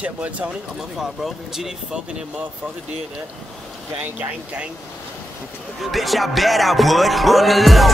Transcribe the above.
That boy Tony, I'm my fault, bro. GD fucking that motherfucker did that. Gang, gang, gang. Bitch, I bet I would. On the low.